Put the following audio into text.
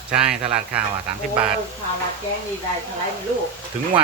ใช่ตลาดข้าวอ่ะ30 บาท โอ้ยข้าวราดแกงนี่ได้เท่าไรไม่รู้ ถึงว่า